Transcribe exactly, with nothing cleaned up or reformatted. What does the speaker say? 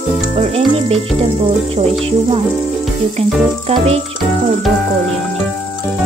Or any vegetable choice you want. You can put cabbage or broccoli on it.